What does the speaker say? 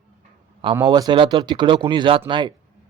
अमावस्येला तर तिकडं कुणी जात नाही.